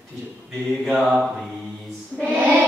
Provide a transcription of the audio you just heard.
Teacher, bigger, please.